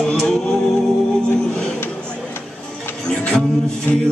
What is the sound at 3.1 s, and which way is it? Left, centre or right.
Music, centre.